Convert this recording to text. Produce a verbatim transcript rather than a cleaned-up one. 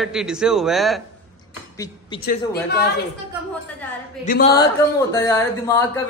ढिड से हुआ है, पी- पीछे से हुआ है, कहाँ से? इसका कम होता जा रहा है। दिमाग कम होता जा रहा है, दिमाग का।